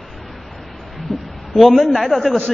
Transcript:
我们来到这个世。